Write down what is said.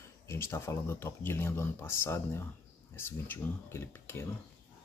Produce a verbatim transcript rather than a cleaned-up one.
A gente tá falando do top de linha do ano passado, né? S vinte e um, aquele pequeno.